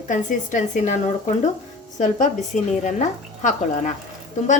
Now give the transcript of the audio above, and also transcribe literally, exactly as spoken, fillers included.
ಕನ್ಸಿಸ್ಟೆನ್ಸಿನ ನೋಡಿಕೊಂಡು ಸ್ವಲ್ಪ ಬಿಸಿ ನೀರನ್ನು ಹಾಕೊಳ್ಳೋಣ. ತುಂಬ.